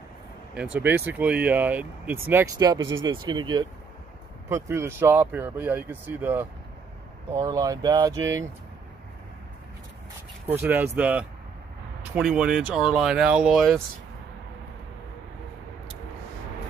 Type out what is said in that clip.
And so basically, its next step is it's going to get put through the shop here. But yeah, you can see the R-Line badging. Of course, it has the 21-inch R-Line alloys.